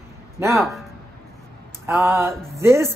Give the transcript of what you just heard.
Now, this